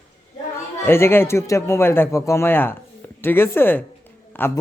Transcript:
এই জায়গায় চুপচাপ মোবাইল দেখবো কমায়া, ঠিক আছে? আব্বু।